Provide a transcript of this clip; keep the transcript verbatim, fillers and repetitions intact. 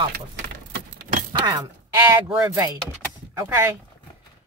I am aggravated, okay?